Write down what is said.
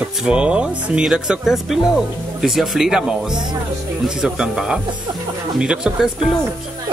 Sagt sie, was? Mir hat er gesagt, er ist Pilot. Das ist ja Fledermaus. Und sie sagt dann, was? Mir hat er gesagt, er ist Pilot.